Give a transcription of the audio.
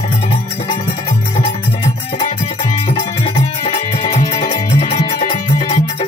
(no speech)